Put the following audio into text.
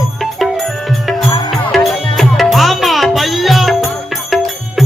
மாமா பையா.